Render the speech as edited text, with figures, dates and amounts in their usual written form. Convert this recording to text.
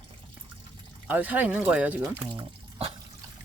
아, 살아있는 거예요, 지금? 어.